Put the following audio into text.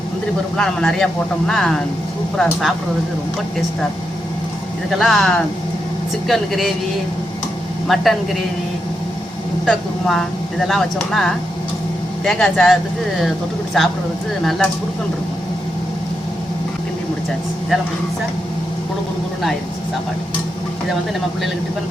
முந்திரி பருப்புலாம் நம்ம நிறையா போட்டோம்னா சூப்பராக சாப்பிட்றதுக்கு ரொம்ப டேஸ்ட்டாக இருக்கும். இதுக்கெல்லாம் chicken gravy, mutton gravy, முட்டை குருமா இதெல்லாம் வச்சோம்னா தேங்காய் சாதத்துக்கு தொட்டுக்கிட்டு சாப்பிட்றதுக்கு நல்லா சுருக்குன்னு இருக்கும். கிண்டி முடிச்சாச்சு. இதெல்லாம் முடிஞ்சா குழு குழு குழுன்னு ஆயிடுச்சு சாப்பாடு. இதை வந்து நம்ம பிள்ளைகளுக்கு டிஃபன்.